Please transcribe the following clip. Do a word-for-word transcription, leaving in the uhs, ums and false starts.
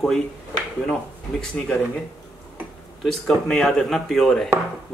कोई you know mix नहीं करेंगे। तो इस कप में याद रखना प्योर है।